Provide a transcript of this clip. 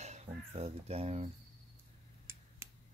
One further down.